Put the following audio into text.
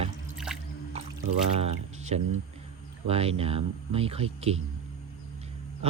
เพราะว่าฉัน ว่ายน้ำไม่ค่อยเก่ง